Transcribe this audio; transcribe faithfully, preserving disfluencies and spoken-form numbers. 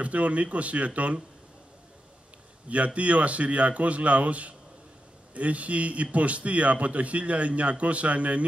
Τελευταίων είκοσι ετών, γιατί ο ασσυριακός λαός έχει υποστεί από το χίλια εννιακόσια ενενήντα.